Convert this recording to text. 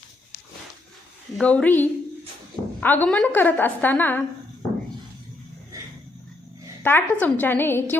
गौरी आगमन करत असताना ताट चमच्याने.